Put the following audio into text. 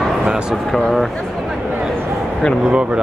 Massive car. We're gonna move over to